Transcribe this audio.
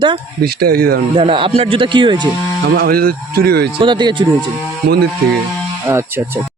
20 টাকা বেশি দাম। না না, আপনার জুতা কি হয়েছে? আমার জুতো চুরি হয়েছে। কোথা থেকে চুরি হয়েছে? মন্দির থেকে। আচ্ছা আচ্ছা।